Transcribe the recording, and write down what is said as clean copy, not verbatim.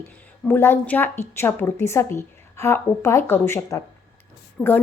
मुलांच्या इच्छापूर्तीसाठी हा उपाय करू शकतात.